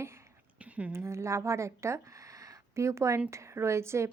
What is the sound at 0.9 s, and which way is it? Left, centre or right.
A woman's voice, right.